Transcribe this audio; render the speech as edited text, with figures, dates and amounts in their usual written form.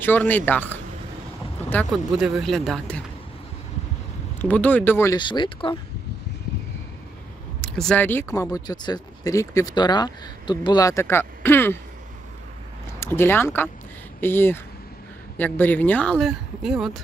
Чорний дах. Отак от буде виглядати. Будують доволі швидко. За рік, мабуть, оце рік-півтора. Тут була така ділянка, її якби рівняли, і от.